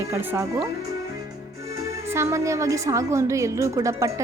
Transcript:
ಕಾಳು ಸಾಗು. ಸಾಮಾನ್ಯವಾಗಿ ಸಾಗು ಅಂದರೆ ಎಲ್ಲರೂ ಕೂಡ ಪಟ್ಟ.